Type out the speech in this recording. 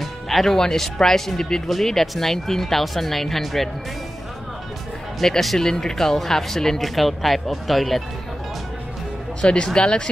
The other one is priced individually. That's 19,900. Like a cylindrical, half cylindrical type of toilet. So this Galaxy